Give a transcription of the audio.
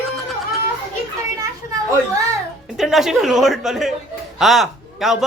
International World. International word pala. Ah, ikaw ba?